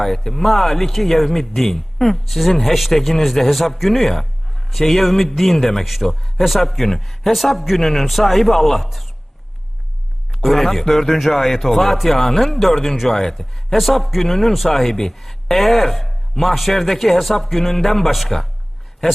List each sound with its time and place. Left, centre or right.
0.2 s speech: centre
10.4 s speech: centre